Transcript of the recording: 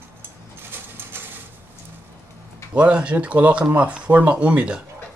Agora a gente coloca numa forma úmida.